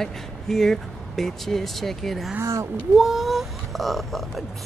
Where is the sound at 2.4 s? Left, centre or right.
Right.